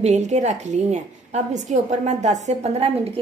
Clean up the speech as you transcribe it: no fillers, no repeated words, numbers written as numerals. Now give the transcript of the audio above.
Bell के रख ली हैं। अब इसके ऊपर मैं 10 से 15 मिनट के।